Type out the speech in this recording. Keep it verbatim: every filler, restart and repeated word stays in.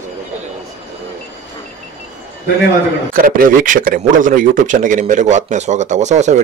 ಧನ್ಯವಾದಗಳು. ನಮಸ್ಕಾರ ಪ್ರಿಯ ವೀಕ್ಷಕರೇ, ಮೂಡಲಧ್ವನಿ ಯೂಟ್ಯೂಬ್ ಚಾನಲ್ಗೆ ನಿಮ್ಮೆಲ್ಲರಿಗೂ ಆತ್ಮೀಯ ಸ್ವಾಗತ. ಹೊಸ ಹೊಸ.